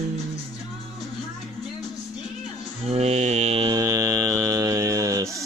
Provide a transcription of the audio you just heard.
Yes.